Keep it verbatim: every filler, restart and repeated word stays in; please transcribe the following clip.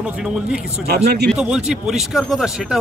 তৃণমূল নিয়ে কিছু আপনার কি তো বলছি পরিষ্কার কথা সেটা।